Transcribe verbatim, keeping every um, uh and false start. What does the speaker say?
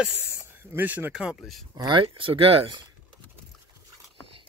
Yes, mission accomplished. All right, so guys,